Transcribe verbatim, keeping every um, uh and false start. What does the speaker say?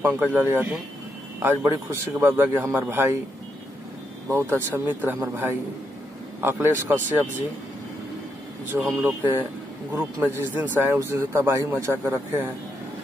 पंकज लाल यादव। आज बड़ी खुशी के बात बा कि हमार भाई, बहुत अच्छा मित्र हमार भाई अखिलेश कश्यप जी, जो हम लोग के ग्रुप में जिस दिन से आए उस दिन से तबाही मचा कर रखे हैं।